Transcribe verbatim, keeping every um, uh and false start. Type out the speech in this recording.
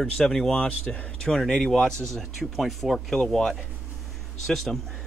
seventy watts to two hundred eighty watts. This is a two point four kilowatt system.